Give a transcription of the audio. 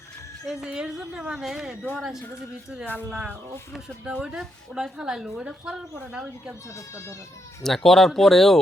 এই যে এর জন্য মানে ডর আসে গেছে ভিতরে, আল্লাহ অপারেশনটা ওইটা ওটাই ফালাইলো, ওইটা করার পরে না ওই যে ক্যান্সার রোগটা ধরা দেয়। না, করার পরেও।